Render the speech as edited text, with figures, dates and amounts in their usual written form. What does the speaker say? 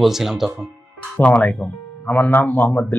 বলছিলাম তখন। আসসালামু আলাইকুম, আমার নাম মোহাম্মদ।